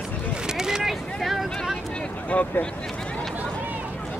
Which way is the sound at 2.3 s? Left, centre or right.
Left.